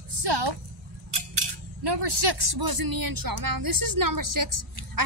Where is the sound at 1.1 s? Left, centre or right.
Right.